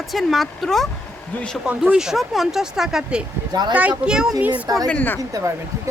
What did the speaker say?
পাচ্ছেন মাত্র 250 টাকাতে, তাই কেউ মিস করবেন না। কিনতে পারবেন, ঠিক।